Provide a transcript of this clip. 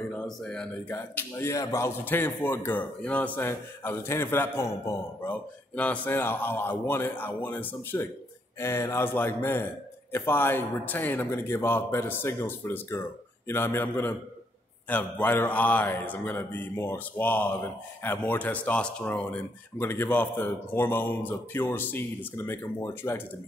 You know what I'm saying? I know you got, like, yeah, bro, I was retaining for a girl. You know what I'm saying? I was retaining for that poem, bro. You know what I'm saying? I wanted some chick. And I was like, man, if I retain, I'm going to give off better signals for this girl. You know what I mean? I'm going to have brighter eyes. I'm going to be more suave and have more testosterone. And I'm going to give off the hormones of pure seed. It's going to make her more attracted to me.